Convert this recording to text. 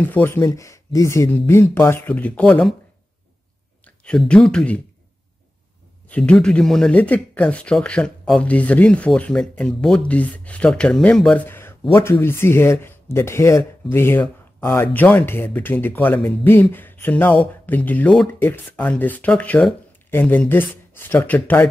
Reinforcement, this has been passed through the column. So due to the monolithic construction of these reinforcement and both these structure members, what we will see here, that here we have a joint here between the column and beam. So now when the load acts on the structure and when this structure tied